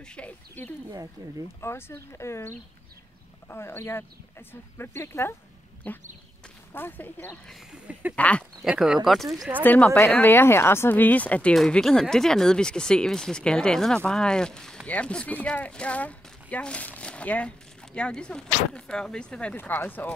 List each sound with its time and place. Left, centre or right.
0.0 s speech: centre
0.6 s speech: left
1.2 s speech: right
1.6 s speech: left
5.9 s speech: left
8.2 s speech: centre
8.6 s speech: centre
9.6 s speech: left
11.8 s speech: centre
19.5 s speech: left